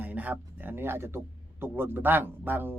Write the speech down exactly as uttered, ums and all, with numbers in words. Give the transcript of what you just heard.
นะครับ อันนี้อาจจะตกตกหล่นไปบ้างบาง